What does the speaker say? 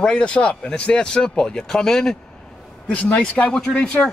Write us up, and it's that simple. You come in, this nice guy, what's your name, sir?